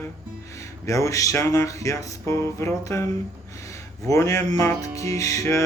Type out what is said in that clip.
W białych ścianach ja z powrotem w łonie matki się.